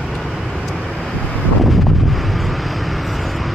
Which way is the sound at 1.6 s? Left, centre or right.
Centre.